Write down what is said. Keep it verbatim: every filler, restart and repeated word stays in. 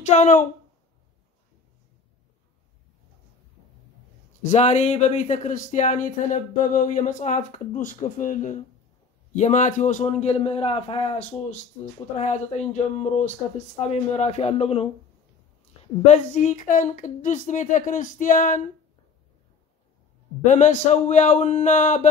ነው። ዛሬ በቤተ ክርስቲያን የተነበበው የመጽሐፍ ቅዱስ ክፍል የማቴዎስ ወንጌል ምዕራፍ ሃያ ሶስት ቁጥር ሃያ ዘጠኝ ጀምሮ እስከ ፍጻሜ ምዕራፍ ያለው ነው። በዚህ ቀን ቅድስት ቤተ ክርስቲያን በመሠዊያውና